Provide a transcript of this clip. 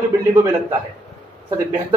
बिल्डिंगों में लगता है। सबसे बेहतर।